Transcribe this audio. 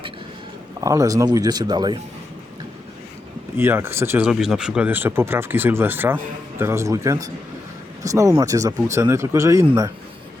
Ale znowu idziecie dalej. I jak chcecie zrobić na przykład jeszcze poprawki Sylwestra, teraz w weekend, to znowu macie za pół ceny, tylko że inne.